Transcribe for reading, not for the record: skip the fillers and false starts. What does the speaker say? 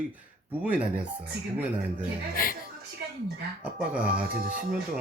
부부의 날이었어. 부부의 날인데 개별 방송국 시간입니다. 아빠가 진짜 10년 동안.